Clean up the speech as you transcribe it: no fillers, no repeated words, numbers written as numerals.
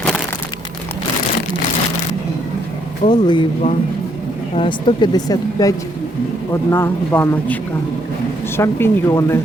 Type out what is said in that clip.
Олива 155 одна баночка. Шампіньйони.